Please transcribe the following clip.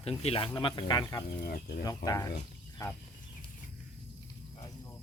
ถึงทีหลังนมัสการครับ เออเจริญ หลวงตา พรเออ ครับ